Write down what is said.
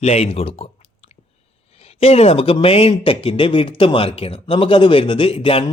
Line കൊടുക്കുക. ഇനി നമുക്ക് മെയിൻ ടെക്കിന്റെ വിഡ്ത്ത് മാർക്ക് ചെയ്യണം. നമുക്കത് വരുന്നത് 2.